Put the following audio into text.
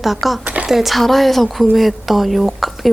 다가 그때 자라에서 구매했던 요